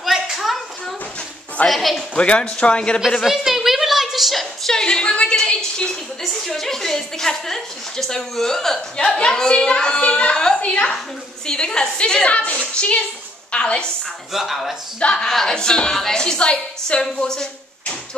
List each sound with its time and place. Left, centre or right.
0.0 s hands: centre
1.7 s a woman's voice: centre
2.1 s a woman's voice: left
3.2 s a sound: centre
4.7 s a woman's voice: centre
6.4 s a woman's voice: centre
10.6 s a woman's voice: left
11.4 s a woman's voice: centre
14.3 s speech: centre
15.1 s a woman's voice: centre
17.0 s a woman's voice: centre